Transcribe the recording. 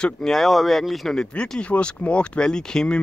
Gesagt, naja, habe ich eigentlich noch nicht wirklich was gemacht, weil ich kenne mich